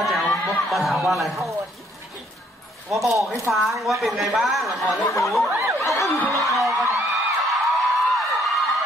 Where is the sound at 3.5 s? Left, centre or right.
Centre.